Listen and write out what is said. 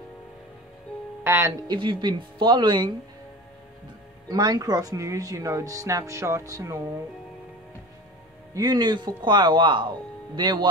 And if you've been following Minecraft news, you know, the snapshots and all, you knew for quite a while there